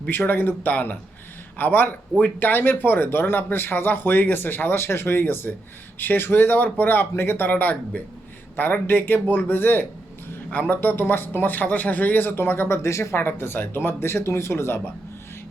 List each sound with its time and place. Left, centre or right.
0.1 s speech: left